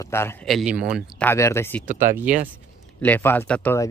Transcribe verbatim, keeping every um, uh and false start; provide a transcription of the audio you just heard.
El limón está verdecito todavía, le falta todavía.